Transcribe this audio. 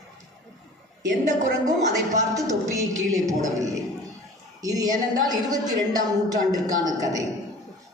எந்த குரங்கும் அதை பார்த்து தொப்பியை கீழே போடவில்லை. இது ஏனென்றால் 22ஆம் நூற்றாண்டிற்கான கதை.